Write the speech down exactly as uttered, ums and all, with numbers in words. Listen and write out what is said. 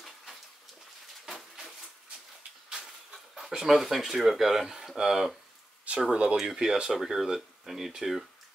There's some other things too. I've got a uh, server level U P S over here that I need to